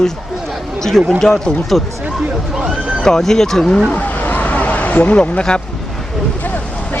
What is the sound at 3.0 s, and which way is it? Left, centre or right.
Speech, centre.